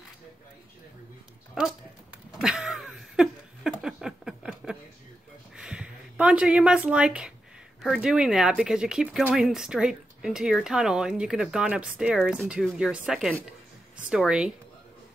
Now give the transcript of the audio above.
Oh. Poncho, you must like her doing that because you keep going straight into your tunnel and you could have gone upstairs into your second story.